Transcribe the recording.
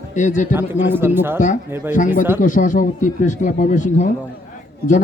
AZ Imamuddin Mukta, সাংবাদিক ও সহসভাপতি, press club Mymensingh.